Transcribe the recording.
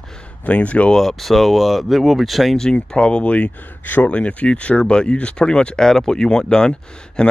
Things go up. So that will be changing probably shortly in the future, but you just pretty much add up what you want done, and